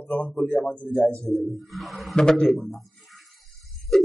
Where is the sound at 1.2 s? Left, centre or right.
Centre.